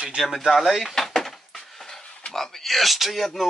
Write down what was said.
Idziemy dalej. Mamy jeszcze jedną.